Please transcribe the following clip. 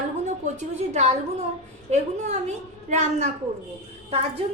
ডালগুলো, কচি কচি ডালগুলো, এগুলো আমি রান্না করব। তার জন্য।